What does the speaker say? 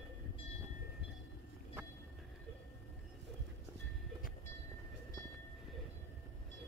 (no speech)